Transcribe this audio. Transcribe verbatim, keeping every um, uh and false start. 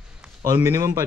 और मिनिमम।